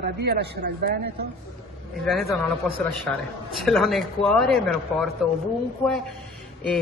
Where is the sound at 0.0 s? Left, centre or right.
Right.